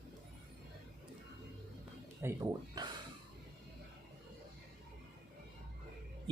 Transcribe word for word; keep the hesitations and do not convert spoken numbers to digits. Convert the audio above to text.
ไอโอด